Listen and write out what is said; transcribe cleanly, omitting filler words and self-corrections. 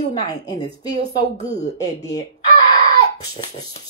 Night and it feels so good. And then,